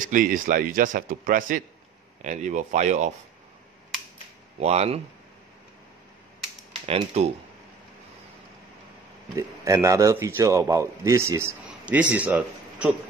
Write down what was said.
Basically, it's like you just have to press it and it will fire off. 1 and 2. Another feature about this is a truth.